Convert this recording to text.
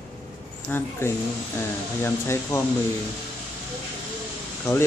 ห้ามเกร็งพยายามใช้ข้อมือ เขาเรียก